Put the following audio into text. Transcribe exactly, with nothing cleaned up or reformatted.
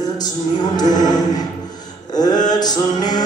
It's a new day, it's a new.